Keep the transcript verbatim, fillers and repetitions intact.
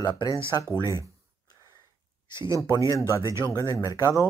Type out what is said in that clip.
La prensa culé. Siguen poniendo a De Jong en el mercado.